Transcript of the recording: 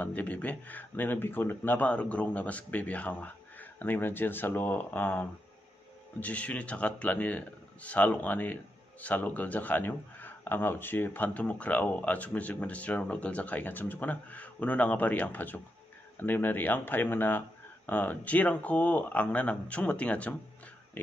Mande bebe, indakemina biko niknaba aro grongnaba sikbebeaha anga. Indakemina jensalo Jisuni chakatpilani sal ong·ani salo gilja ka·anio, anga uchi Pantomukrao A·chik Music Ministry-o gilja ka·engachim jokona, uno angaba re·angpajok. Indakemina re·angpaemina, jerangko angna nangchongmotengachim,